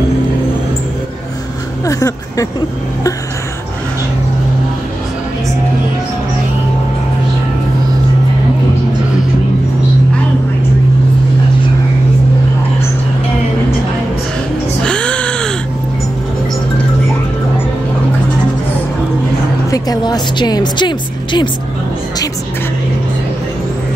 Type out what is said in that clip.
I think I lost James. James, James, James, come on.